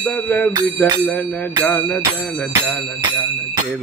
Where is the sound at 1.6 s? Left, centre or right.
Centre.